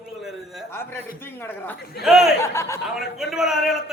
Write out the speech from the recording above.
Operator தூங்கி கிடக்குறான். ஏய், அவனை கொண்டு வர. அடையாளத்தை.